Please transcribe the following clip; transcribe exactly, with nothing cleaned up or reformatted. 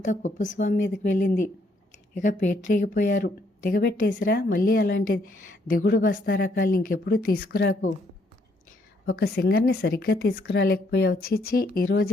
కుప్పుస్వామి మీదకి వెళ్ళింది. ఇక పేట్రేగిపోయారు. దిగబెట్టేసిరా, మళ్ళీ అలాంటి దిగుడు బస్తా రకాల్ని ఇంకెప్పుడూ తీసుకురాకు. ఒక సింగర్ని సరిగ్గా తీసుకురాలేకపోయావు. చీచీ. ఈరోజే.